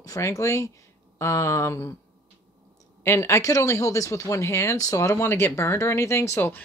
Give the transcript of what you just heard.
Frankly. And I could only hold this with one hand, so I don't want to get burned or anything. So